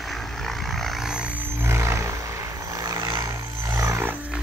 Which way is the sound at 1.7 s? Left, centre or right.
Right.